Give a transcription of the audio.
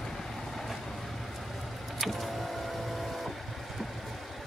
(no speech)